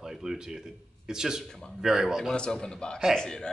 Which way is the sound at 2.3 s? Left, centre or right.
Centre.